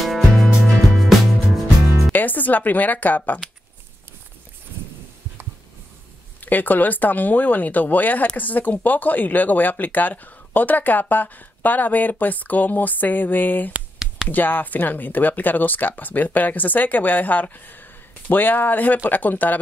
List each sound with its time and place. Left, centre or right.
0.0 s music: centre
2.1 s speech: left
6.4 s speech: left
13.9 s a sound: centre
14.3 s speech: left